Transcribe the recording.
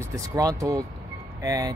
Disgruntled and